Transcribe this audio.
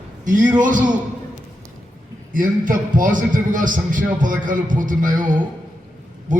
ఈరోజు ఎంత పాజిటివ్గా సంక్షేమ పథకాలు పోతున్నాయో.